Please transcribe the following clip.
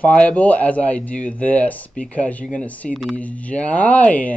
As I do this, because you're going to see these giant